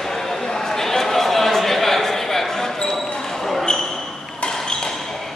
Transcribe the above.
Stay neutral, guys. Stay back, stay back. Neutral.